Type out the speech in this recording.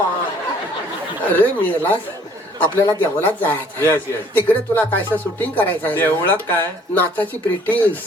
अरे मेलास, आपल्याला देवलाच जायचं. येस. तिकडे तुला काय शूटिंग करायचं आहे? देवळात काय? नाचाची प्रॅक्टिस.